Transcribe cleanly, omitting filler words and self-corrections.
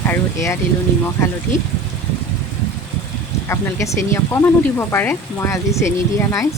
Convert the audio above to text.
আৰু এয়া দিলোঁ নিমখ হালধি। আপোনালোকে চেনি অকণমানো দিব পাৰে, মই আজি চেনি দিয়া নাই।